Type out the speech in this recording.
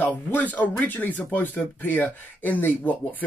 Was originally supposed to appear in the what